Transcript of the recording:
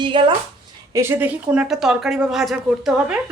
দিয়ে গেলাম, এসে দেখি কোনো একটা তরকারি বা ভাজা করতে হবে।